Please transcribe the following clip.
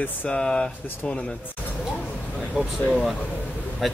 This tournament? I hope so. I